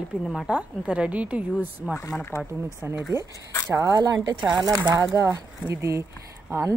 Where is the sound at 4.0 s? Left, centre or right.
Right.